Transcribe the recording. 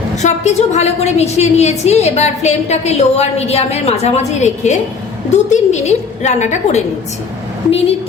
সব কিছু ভালো করে মিশিয়ে নিয়েছি। এবার ফ্লেমটাকে লো আর মিডিয়ামের মাঝামাঝি রেখে 2-3 মিনিট রান্নাটা করে নিচ্ছি। মিনিট।